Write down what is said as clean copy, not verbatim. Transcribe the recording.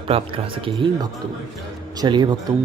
प्राप्त करा सके हैं भक्तों। चलिए भक्तों,